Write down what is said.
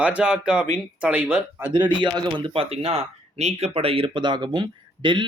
பாஜகவின் தலைவர் அதிரடியாக வந்து பார்த்தீங்கன்னா நீக்கப்பட இருப்பதாகவும், டெல்லி.